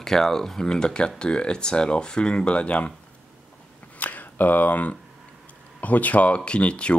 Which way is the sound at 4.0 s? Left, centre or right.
Left.